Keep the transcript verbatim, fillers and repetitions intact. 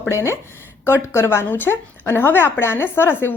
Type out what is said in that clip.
આપણે એને કટ કરવાનું છે. અને હવે આપણે આને સરસ એવું.